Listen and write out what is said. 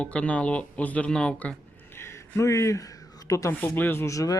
Каналу Озернавка. Ну і хто там поблизу живе.